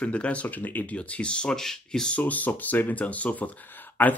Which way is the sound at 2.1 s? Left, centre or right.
Left.